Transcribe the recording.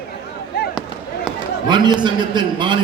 வன்னியர் சங்கத்தின் மாநில.